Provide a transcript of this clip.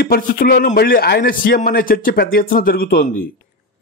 పరిస్థితుల్లోనూ మళ్లీ ఆయనే సీఎం అనే చర్చ పెద్ద ఎత్తున జరుగుతోంది.